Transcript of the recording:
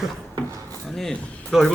아니. 야, 이거.